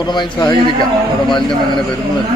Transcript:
പൂർണ്ണമായും സഹകരിക്കാം. അവിടെ മാലിന്യം എങ്ങനെ വരുന്നതിന്.